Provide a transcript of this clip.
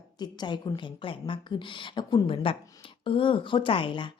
จิตใจคุณแข็งแกร่งมากขึ้น แล้วคุณเหมือนแบบ เออ เข้าใจละ